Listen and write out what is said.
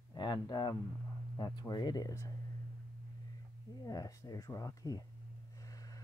And that's where it is. Yes, there's Rocky.